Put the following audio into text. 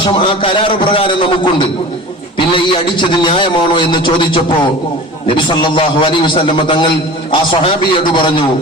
ആ കരാറ് പ്രകാരം നമുക്കുണ്ട്. പിന്നെ ഈ അടിച്ചത് ന്യായമാണോ എന്ന് ചോദിച്ചപ്പോ നബി സല്ലല്ലാഹു അലൈഹി വസല്ലം തങ്ങൾ ആ സ്വഹാബിയോട് പറഞ്ഞു,